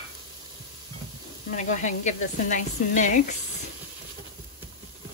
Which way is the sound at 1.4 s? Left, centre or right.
Left.